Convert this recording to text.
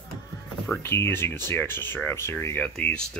For keys, you can see extra straps here. You got these.